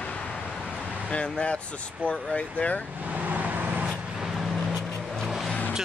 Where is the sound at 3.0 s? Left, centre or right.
Right.